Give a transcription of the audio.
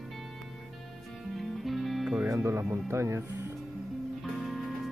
Rodeando las montañas.